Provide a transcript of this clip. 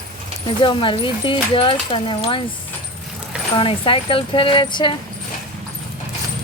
જો અમારે વિધિ, જસ અને વંશ ત્રણેય સાયકલ ફેરવે છે.